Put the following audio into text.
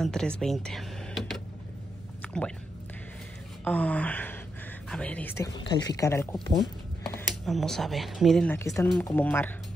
3.20. Bueno. A ver, este calificará el cupón. Vamos a ver. Miren, aquí están como mar.